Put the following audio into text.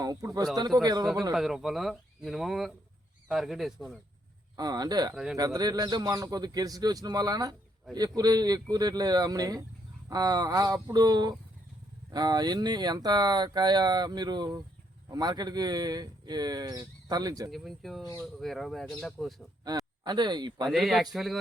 ఇప్పుడు ప్రస్తుతానికి ఒక 20 రూపాయలు. 10 రూపాయలు మినిమం టార్గెట్ వేసుకున్నాను. అంటే పెద్ద రేట్లు అంటే మొన్న కొద్దిగా కెరిసిటీ వచ్చిన వలన ఎక్కువ రేట్లు అమ్మి అప్పుడు ఎంత కాయ మీరు మార్కెట్కి తరలించారు? ఇంచుమించు ఒక 20 బ్యాగుల దాకా కోసం. అంటే ఈ అదే యాక్చువల్గా.